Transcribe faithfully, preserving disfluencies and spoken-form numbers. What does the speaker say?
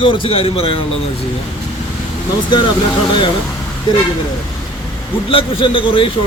കുറച്ച് കാര്യം പറയാനുള്ളതെന്ന് വെച്ച് കഴിഞ്ഞാൽ, നമസ്കാരം, അഭിലാഷ്. ചെറിയ ഗുഡ് ലക്ക് വിഷന്റെ കുറേ.